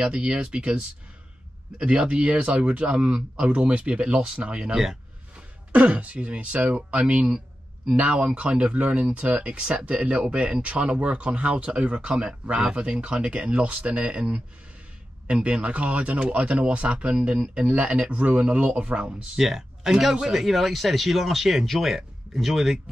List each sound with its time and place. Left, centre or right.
0.0 s a man's voice: right
15.2 s a man's voice: right
19.3 s speech: centre